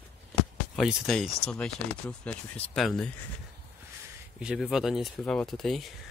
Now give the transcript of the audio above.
Wchodzi tutaj 120 litrów, lecz już jest pełny. I żeby woda nie spływała tutaj,